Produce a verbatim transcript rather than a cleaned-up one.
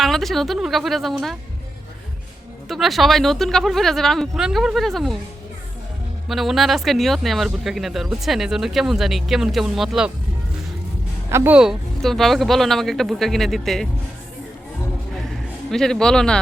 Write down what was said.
বাংলাদেশে নতুন বুরকা পরে যাবো না? তোমরা সবাই নতুন কাপড় পরে যাবে, আমি পুরান কাপড় পরে যাবো। মানে ওনার আজকে নিয়ত নেই আমার বুরকা কিনে দেওয়ার, বুঝছেন? এই জন্য কেমন জানি কেমন কেমন মতলব। আব্বু, তোমার বাবাকে বলো না আমাকে একটা বুরকা কিনে দিতে। মিশারি বলো না।